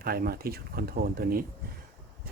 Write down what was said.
ไฟมาที่ชุด control ตัวนี้